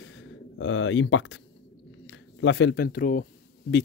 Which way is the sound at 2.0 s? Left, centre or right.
Left.